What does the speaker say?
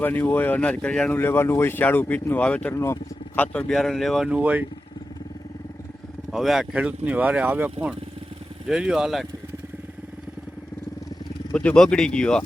લેવાની હોય, અનાજ કરિયાણું લેવાનું હોય, શિયાળુ પિત્તનું વાવેતરનું ખાતર બિયારણ લેવાનું હોય. હવે આ ખેડૂતની વારે આવે કોણ? જોઈ લ્યો હાલાકી, બધું બગડી ગયું આ.